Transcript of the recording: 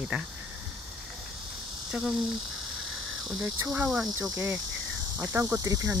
조금 오늘 초화원 쪽에 어떤 꽃들이 피었.